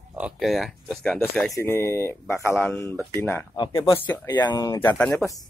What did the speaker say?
Oke ya, terus gandos guys, ini bakalan betina. Oke bos, yang jantannya bos.